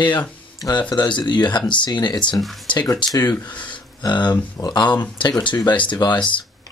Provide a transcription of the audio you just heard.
Here, for those that you haven't seen it, it's an Tegra 2, ARM Tegra 2 based device.